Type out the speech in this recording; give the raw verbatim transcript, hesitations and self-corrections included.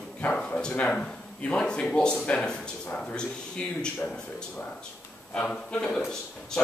calculator. Now, you might think, what's the benefit of that? There is a huge benefit to that. Um, look at this. So